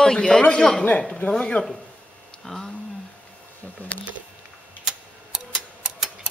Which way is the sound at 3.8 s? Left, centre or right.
Left.